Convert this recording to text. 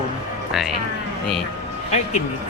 ไหน นี่ ไอ้กลิ่น